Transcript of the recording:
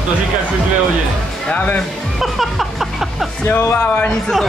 To říkáš už 2 hodiny. Já vím. Stěhovávání se.